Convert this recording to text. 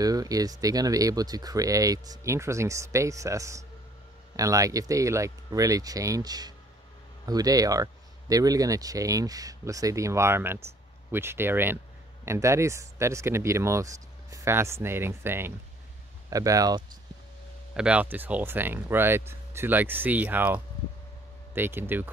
Is they're gonna be able to create interesting spaces, and like if they like really change who they are, they're really gonna change, let's say, the environment which they're in. And that is gonna be the most fascinating thing about this whole thing, right? To like see how they can do.